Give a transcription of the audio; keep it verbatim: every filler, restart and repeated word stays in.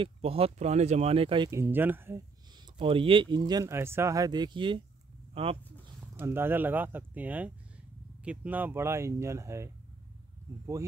एक बहुत पुराने ज़माने का एक इंजन है और ये इंजन ऐसा है, देखिए आप अंदाज़ा लगा सकते हैं कितना बड़ा इंजन है। वही।